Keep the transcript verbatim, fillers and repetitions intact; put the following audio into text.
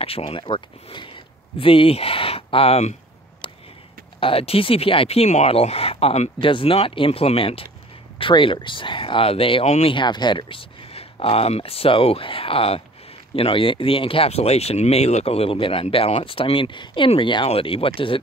Actual network. The um, uh, T C P I P model um, does not implement trailers. Uh, they only have headers. Um, so, uh, you know, the, the encapsulation may look a little bit unbalanced. I mean, in reality, what does it